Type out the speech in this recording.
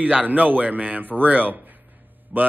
Out of nowhere, man, for real. But